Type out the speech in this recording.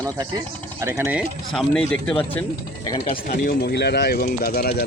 থাকে। আর এখানে সামনেই দেখতে পাচ্ছেন এখানকার স্থানীয় মহিলারা এবং দাদারা যারা।